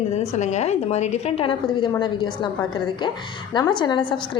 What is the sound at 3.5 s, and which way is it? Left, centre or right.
Speech, centre.